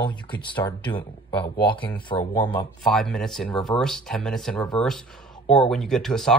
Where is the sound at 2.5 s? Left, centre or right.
Centre.